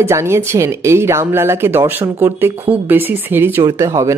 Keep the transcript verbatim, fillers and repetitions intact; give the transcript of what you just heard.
জানিয়েছেন, এই রামলালাকে দর্শন করতে খুব বেশি সিঁড়ি চড়তে হবে।